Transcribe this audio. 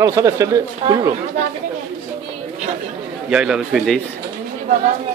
Olsa besbelli bulurum. Yaylalı köyündeyiz.